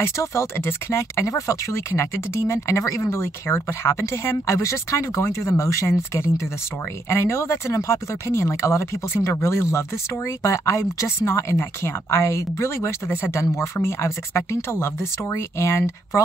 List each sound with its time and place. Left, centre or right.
0.0 s speech: left